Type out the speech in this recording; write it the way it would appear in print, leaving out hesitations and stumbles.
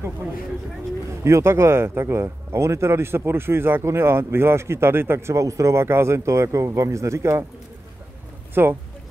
Jo, takhle, takhle. A oni teda, když se porušují zákony a vyhlášky tady, tak třeba ústrojová kázeň, to jako vám nic neříká? Co?